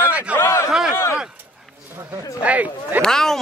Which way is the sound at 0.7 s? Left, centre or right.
Centre.